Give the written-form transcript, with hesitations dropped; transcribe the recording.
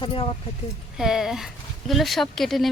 হ্যাঁ, এগুলো সব কেটে নেবে।